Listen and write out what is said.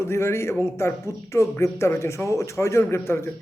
অধিকারী এবং তার পুত্র গ্রেপ্তার হয়েছেন, সহ 6 জন গ্রেপ্তার হয়েছেন।